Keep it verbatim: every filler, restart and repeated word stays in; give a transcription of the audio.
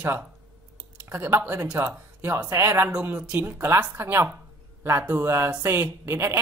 Các cái box adventure thì họ sẽ random chín class khác nhau là từ C đến ét ét.